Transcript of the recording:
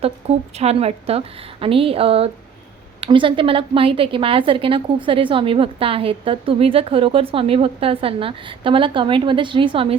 तर खूप छान वाटतं. आणि मी सांगते, मला माहीत आहे की माझ्यासारखे ना खूप सारे स्वामी भक्त आहेत. तर तुम्ही जर खरोखर स्वामी भक्त असाल ना, तर मला कमेंटमध्ये श्री स्वामी.